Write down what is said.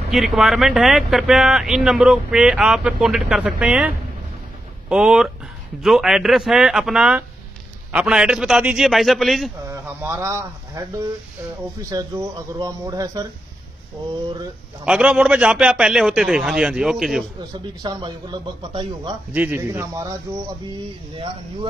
की रिक्वायरमेंट है, कृपया इन नंबरों पे आप कांटेक्ट कर सकते हैं। और जो एड्रेस है, अपना एड्रेस बता दीजिए भाई साहब प्लीज। हमारा हेड ऑफिस है जो अग्रवा मोड़ है सर, और अग्रवा मोड़ में जहाँ पे आप पहले होते थे। हाँ जी, हाँ जी, ओके जी। तो सभी किसान भाइयों को लगभग पता ही होगा। जी। लेकिन हमारा जो अभी नया न्यू।